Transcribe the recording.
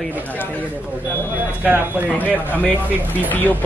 ये दिखाते हैं, ये देखो इसका आपको देंगे अमेजफिट BPO।